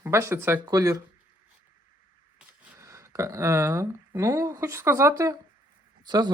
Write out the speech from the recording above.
Бачите, це колір. Ну, хочу сказати, це.